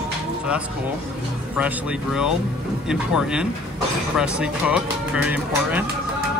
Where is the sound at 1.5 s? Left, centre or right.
Centre.